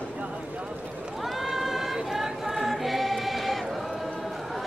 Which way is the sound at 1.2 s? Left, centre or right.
Centre.